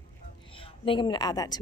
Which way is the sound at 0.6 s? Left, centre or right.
Centre.